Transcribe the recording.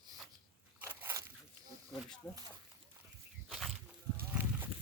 করিস না।